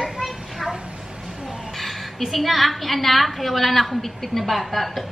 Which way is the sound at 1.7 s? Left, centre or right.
Centre.